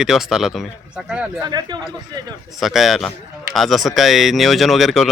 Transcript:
किती वाजता आला तुम्ही? सकाळी आलो. सकाळी आला. आज असं काय नियोजन वगैरे करून?